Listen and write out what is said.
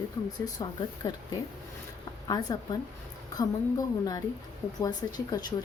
तुमचे स्वागत करते. आज आपण खमंग होणारी उपवासाची कचोरी.